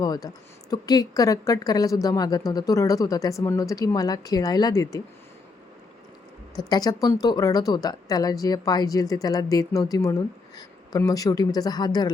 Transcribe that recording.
होता. तो cake cut करायलासुद्धा मागत नव्हता. तो रडत होता. त्याचं म्हणणं होतं की मला खेळायला देते. तर त्याच्यात पण तो रडत होता, त्याला जे पाहिजे ते त्याला देत नव्हती म्हणून. पण मग शेवटी मी त्याचा हात धरला.